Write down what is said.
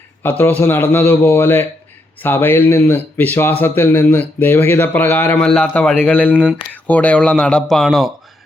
പത്രോസ് നടന്നതുപോലെ സഭയിൽ നിന്ന്, വിശ്വാസത്തിൽ നിന്ന്, ദൈവഹിതപ്രകാരമല്ലാത്ത വഴികളിൽ നിന്ന് കൂടെയുള്ള നടപ്പാണോ?